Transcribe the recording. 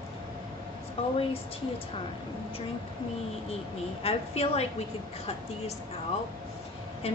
It's always tea time. Drink me, eat me. I feel like we could cut these out and